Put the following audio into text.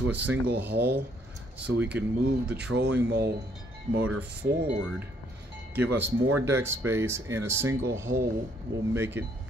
A single hull so we can move the trolling motor forward, give us more deck space, and a single hull will make it